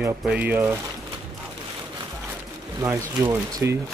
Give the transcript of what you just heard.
Up a nice Jordan tee.